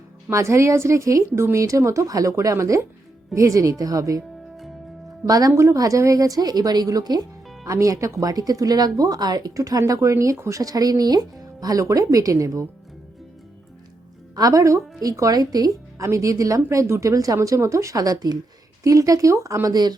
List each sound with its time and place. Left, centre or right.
0.3 s a woman's voice: right
2.0 s speech: right
5.2 s speech: right
5.7 s speech: right
8.2 s speech: right
10.5 s speech: right
14.3 s a woman's voice: right
15.0 s speech: right
16.1 s speech: right
16.6 s a woman's voice: right
18.8 s a woman's voice: right
19.6 s speech: right